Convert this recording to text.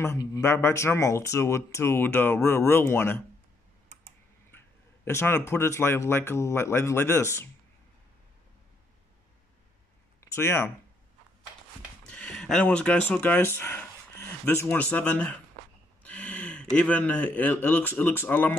Back to normal, to the real one. It's time to put it like this. So yeah. Anyways, guys, this 1 7. Even it looks a lot more.